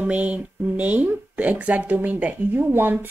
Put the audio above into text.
Domain name, the exact domain that you want.